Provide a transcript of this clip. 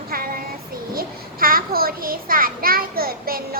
พาราณสี พระโพธิสัตว์ได้เกิดเป็นน